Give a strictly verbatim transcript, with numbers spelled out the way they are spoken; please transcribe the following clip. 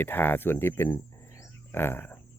ทาส่วนที่เป็น อ่า